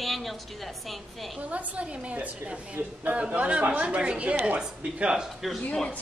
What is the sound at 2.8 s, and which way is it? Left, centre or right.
Speech, right.